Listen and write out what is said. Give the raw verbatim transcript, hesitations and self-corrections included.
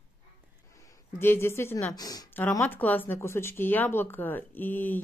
Здесь действительно аромат классный, кусочки яблока и